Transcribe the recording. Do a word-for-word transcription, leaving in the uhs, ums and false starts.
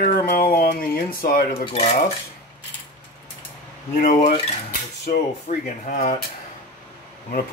Caramel on the inside of the glass. You know what? It's so freaking hot. I'm gonna